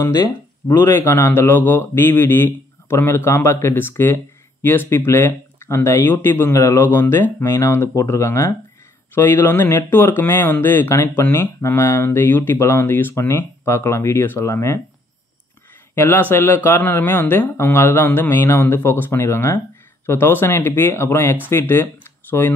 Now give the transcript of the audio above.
வந்து ப்ளூரேக்கான அந்த logo, DVD, அப்புறமேல் compact disc, USB play, அந்த யூடியூப்புங்கிற லோகோ வந்து மெயினாக வந்து போட்டிருக்காங்க. ஸோ இதில் வந்து நெட்ஒர்க்குமே வந்து கனெக்ட் பண்ணி நம்ம வந்து யூடியூப்பெல்லாம் வந்து யூஸ் பண்ணி பார்க்கலாம். வீடியோஸ் எல்லாமே எல்லா சைடில் கார்னருமே வந்து அவங்க அதை தான் வந்து மெயினாக வந்து ஃபோக்கஸ் பண்ணியிருக்காங்க. ஸோ 1080p அப்புறம் எக்ஸ்ஃபீட்டு. ஸோ இந்த